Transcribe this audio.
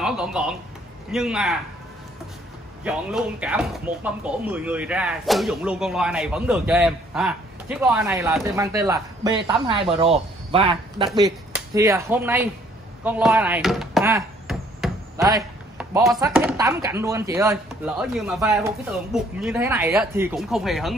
Nhỏ gọn gọn nhưng mà dọn luôn cả một mâm cổ 10 người ra sử dụng luôn con loa này vẫn được cho em ha. Chiếc loa này là mang tên là B82 Pro và đặc biệt thì hôm nay con loa này ha, đây bo sắt hết 8 cạnh luôn anh chị ơi. Lỡ như mà va vô cái tường bụt như thế này á, thì cũng không hề hấn.